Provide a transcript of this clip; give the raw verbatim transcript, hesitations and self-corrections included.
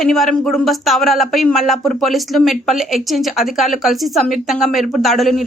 శనివారం గుడుంబ స్థావరాలపై మల్లాపూర్ పోలీసులు, మెట్పల్లి ఎక్సైజ్ అధికారులు కలిసి సంయుక్తంగా మెరుపు దాడులు.